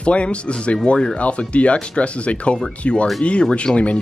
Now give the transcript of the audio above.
Flames. This is a Warrior Alpha DX dressed as a covert QRE, originally